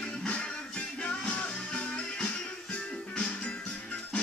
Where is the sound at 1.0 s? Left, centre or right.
Left.